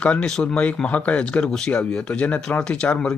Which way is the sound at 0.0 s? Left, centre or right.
Centre.